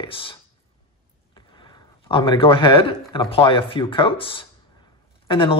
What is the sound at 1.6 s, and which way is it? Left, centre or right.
Speech, centre.